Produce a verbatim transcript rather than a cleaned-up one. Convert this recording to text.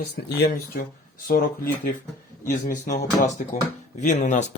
ємністю сорок літрів із міцного пластику. Він у нас